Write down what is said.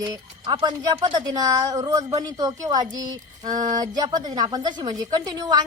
आपण ज्या पद्धतीनं रोज बनवतो किंवा ज्या पद्धतीनं आपण जशी म्हणजे कंटिन्यू वांगी.